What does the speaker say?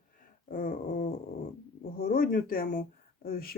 городню тему, що